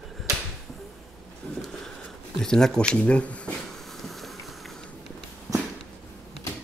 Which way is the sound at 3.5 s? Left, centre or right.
Centre.